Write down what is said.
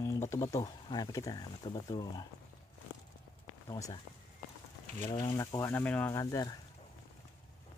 Bato-bato. Ay, pakita. Bato-bato. Itong isa. Dalawa lang nakuha namin mga kanter.